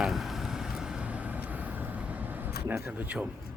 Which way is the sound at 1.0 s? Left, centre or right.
Right.